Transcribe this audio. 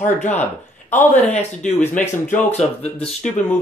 Hard job. All that it has to do is make some jokes of the stupid movie.